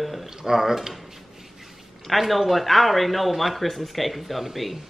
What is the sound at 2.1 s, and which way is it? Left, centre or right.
Speech, centre.